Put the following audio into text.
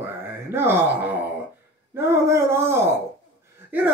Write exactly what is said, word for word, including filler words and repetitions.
No, no, not at all. You know.